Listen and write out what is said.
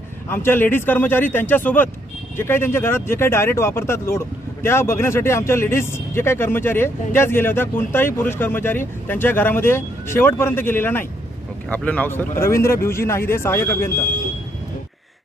आमच्या लेडीज कर्मचारी त्यांच्यासोबत जे काही त्यांच्या घरात जे काही डायरेक्ट वापरतात लोड, त्या बघण्यासाठी आमच्या लेडीज जे काही कर्मचारी आहे त्याच गेल्या होत्या. कोणताही पुरुष कर्मचारी त्यांच्या घरामध्ये शेवटपर्यंत गेलेला नाही. ओके, आपलं नाव सर? रवींद्र भिवजी नाहिदे, सहाय्यक अभियंता.